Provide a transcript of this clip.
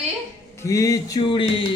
খিচুড়ি।